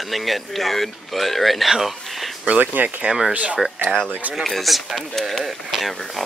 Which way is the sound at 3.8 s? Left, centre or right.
Left.